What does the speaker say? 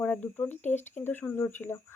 দুটোরই টেস্ট কিন্তু সুন্দর ছিল।